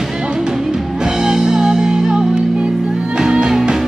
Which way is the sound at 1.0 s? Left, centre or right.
Centre.